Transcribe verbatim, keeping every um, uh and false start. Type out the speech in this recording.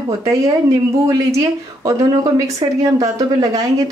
होता ही है। नींबू लीजिए और दोनों को मिक्स करके हम दांतों पे लगाएंगे।